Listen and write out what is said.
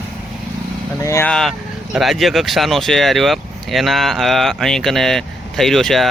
અને આ રાજ્ય કક્ષાનો છે આ રહ્યો, એના અહીં કને થઈ રહ્યો છે.